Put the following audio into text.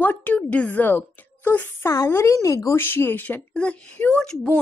What you deserve. So salary negotiation is a huge bonus.